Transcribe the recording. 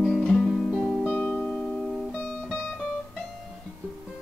(no speech)